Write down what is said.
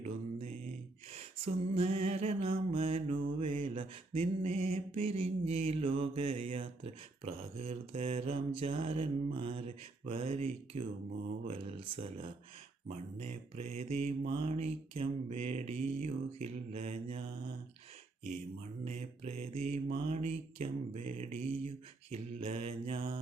സുന്ദരനാമനുവേല നിന്നെ പിരിഞ്ഞി ലോകയാത്ര പ്രാകൃതരാം ജാരന്മാരെ വരിക്കുമോ വത്സല. മണ്ണെ പ്രതി മാണിക്യം വേടിയുകില്ല ഞാൻ, ഈ മണ്ണെ പ്രതി മാണിക്യം വേടിയുകില്ല ഞാൻ.